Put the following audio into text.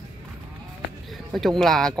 Nói chung là.